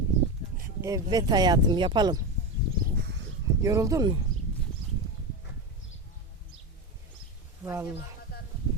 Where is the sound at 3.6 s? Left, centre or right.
Centre.